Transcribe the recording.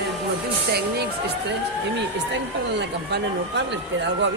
Motius tècnics estranys. Quimi, estan parlant la campana, no parles, per algo.